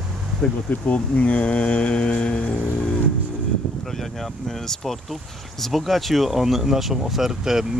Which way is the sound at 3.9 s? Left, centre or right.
Centre.